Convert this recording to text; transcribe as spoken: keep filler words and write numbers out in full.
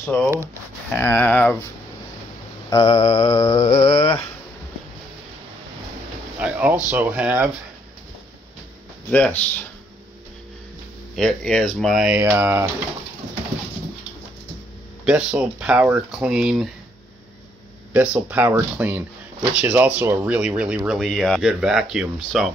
Also have uh, I also have this. It is my uh, Bissell PowerClean, Bissell Power Clean, which is also a really, really, really uh, good vacuum. So.